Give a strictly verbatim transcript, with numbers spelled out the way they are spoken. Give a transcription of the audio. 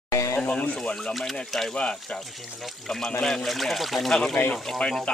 เพราะบางส่วนเราไม่แน่ใจว่าจาก กำลังแรกแล้วเนี่ยถ้าเขาไปหลุดออกไปใน